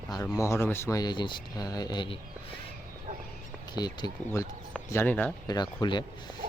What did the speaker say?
আর মহরমের সময় এই জিনিসটা এই কি ঠিক বলতে জানি না, এরা খুলে।